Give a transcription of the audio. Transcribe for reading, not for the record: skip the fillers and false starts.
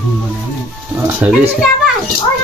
Jadi.